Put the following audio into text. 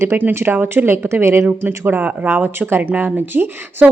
సిద్దిపేట నుంచి రావచ్చు, లేకపోతే వేరే రూట్ నుంచి కూడా రావచ్చు కరీంనగర్ నుంచి. సో